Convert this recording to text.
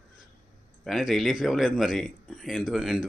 కానీ రిలీఫ్ ఇవ్వలేదు మరి. ఎందుకు?